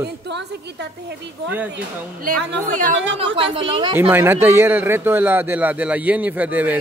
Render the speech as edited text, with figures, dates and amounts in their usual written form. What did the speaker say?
Entonces quítate ese bigote. Sí, aquí está uno. Le a nosotros no nos gusta así. Imagínate ayer el reto de la Jennifer de